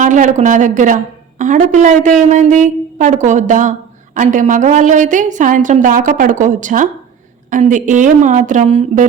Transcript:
మాట్లాడుకు నా దగ్గర. ఆడపిల్ల అయితే ఏమైంది, పడుకోవద్దా? అంటే మగవాళ్ళు అయితే సాయంత్రం దాకా పడుకోవచ్చా అంది ఏ మాత్రం.